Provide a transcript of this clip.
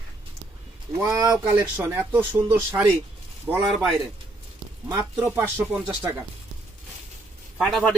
Wow collection, এত সুন্দর শাড়ি বলার বাইরে, মাত্র 550 টাকা। ফাটাফাটি।